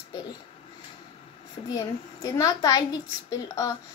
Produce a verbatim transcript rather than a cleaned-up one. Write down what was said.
Spil. Fordi øhm, det er et meget dejligt spil, og.